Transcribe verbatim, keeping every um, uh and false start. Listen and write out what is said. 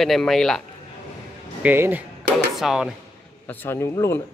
Bên em may lại ghế này, có lò xo này, lò xo nhún luôn.